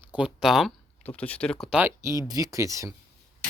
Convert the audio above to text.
кота, тобто 4 кота і 2 киці.